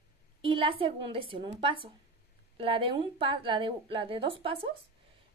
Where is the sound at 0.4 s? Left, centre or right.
Centre.